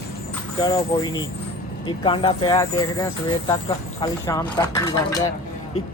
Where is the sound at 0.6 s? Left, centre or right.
Centre.